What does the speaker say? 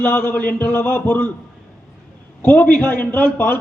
இல்லாதவள் என்றல்லவா பொருள். கோபிகா என்றால் பால்.